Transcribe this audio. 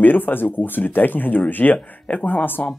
Primeiro fazer o curso de técnico em radiologia é com relação à